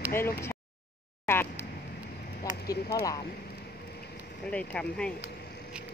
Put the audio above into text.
ให้ลูกชาย อยากกินข้าวหลาม ก็เลยทำให้